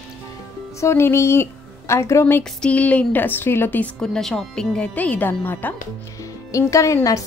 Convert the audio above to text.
So నేను ఈ అగ్రోమెక్ steel ఇండస్ట్రీలో తీసుకున్న షాపింగ్ అయితే ఇదన్నమాట. ఇంకా నేను